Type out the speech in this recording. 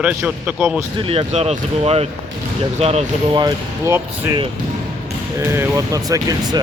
Речі, от в такому стилі, як зараз забивають хлопці, от на це кільце.